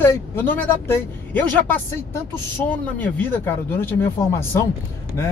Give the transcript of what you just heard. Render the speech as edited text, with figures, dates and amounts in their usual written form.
Eu não me adaptei. Eu já passei tanto sono na minha vida, cara, durante a minha formação, né?